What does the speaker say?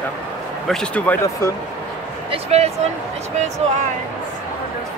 Ja. Möchtest du weiter filmen? Ich will so eins.